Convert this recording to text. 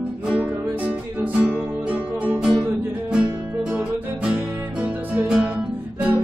Nunca me he sentido solo como cuando ayer. De pronto lo entendí mientras caía la.